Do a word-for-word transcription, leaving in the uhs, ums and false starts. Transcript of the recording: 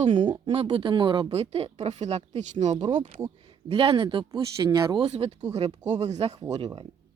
Тому ми будемо робити профілактичну обробку для недопущення розвитку грибкових захворювань.